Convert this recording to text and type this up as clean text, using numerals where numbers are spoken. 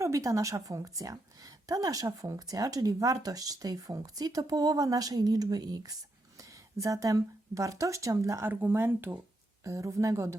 Robi ta nasza funkcja? Ta nasza funkcja, czyli wartość tej funkcji, to połowa naszej liczby x. Zatem wartością dla argumentu równego